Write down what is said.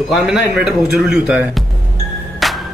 दुकान में ना इन्वर्टर बहुत जरूरी होता है।